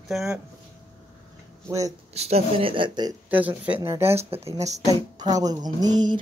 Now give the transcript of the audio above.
That with stuff in it that doesn't fit in their desk, but they probably will need.